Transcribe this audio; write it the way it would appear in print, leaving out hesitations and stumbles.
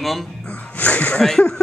Right?